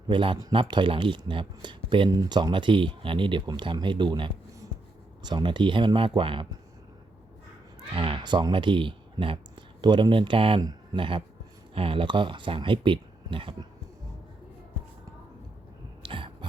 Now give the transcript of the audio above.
เวลานับถอยหลังอีกนะครับ เป็น 2 นาที อันนี้เดี๋ยวผมทำให้ดูนะ2 นาทีให้มันมากกว่าครับ2 นาทีนะครับ ตัวดำเนินการนะครับ แล้วก็สั่งให้ปิดนะครับ